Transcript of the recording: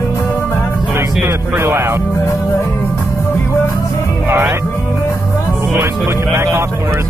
So you can see it's pretty loud. Alright, we'll go ahead and switch it back off to where it's